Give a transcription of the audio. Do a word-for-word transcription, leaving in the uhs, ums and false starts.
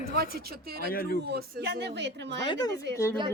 двадцять чотири А я люблю. другого сезону. Я не витримаю, я не Знаєте, наскільки я дивилася.